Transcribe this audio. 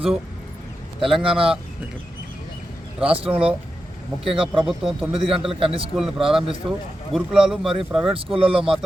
తెలంగాణ రాష్ట్రంలో ముఖ్యంగా ప్రభుత్వం 9 గంటలకు అన్ని స్కూళ్ళను ప్రారంభిస్తూ గురుకులాలు మరియు ప్రైవేట్ స్కూళ్ళల్లో మాత్రం.